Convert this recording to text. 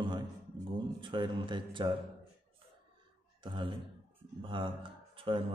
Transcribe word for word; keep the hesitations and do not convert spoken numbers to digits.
হয়, গুণ ছয়ের মাথায় চার, তাহলে ভাগ ছয়ের।